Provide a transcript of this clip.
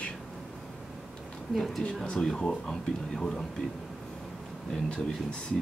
Yeah, so you hold armpit, you hold armpit, and so we can see.